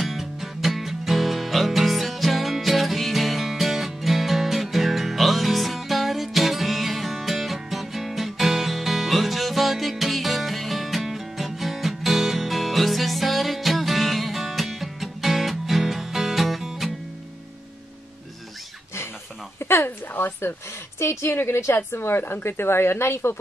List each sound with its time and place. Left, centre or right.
0.0 s music: centre
19.6 s a sound: left
21.0 s a woman's voice: left
21.7 s a woman's voice: left